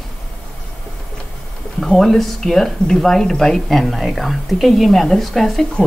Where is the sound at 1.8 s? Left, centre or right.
Centre.